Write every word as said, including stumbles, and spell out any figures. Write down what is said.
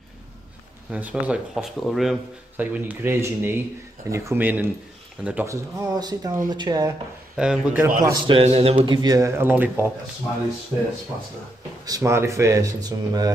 And it smells like a hospital room. It's like when you graze your knee and you come in and, and the doctor's, oh, sit down on the chair. Um, we'll get a plaster and, and then we'll give you a lollipop. A smiley face plaster. Smiley face and some... Uh,